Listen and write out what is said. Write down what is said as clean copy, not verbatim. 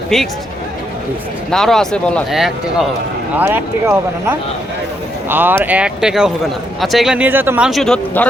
Fixed না আরো আছে বলার? এক টাকা হবে না। আর এক টাকা হবে না? না, আর এক টাকাও হবে না। আচ্ছা, এগুলা নিয়ে যায় তো মাংস ধরে।